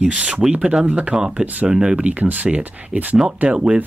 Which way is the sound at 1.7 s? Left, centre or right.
Right.